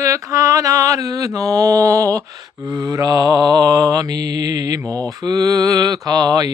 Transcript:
かなるの、恨みも深い。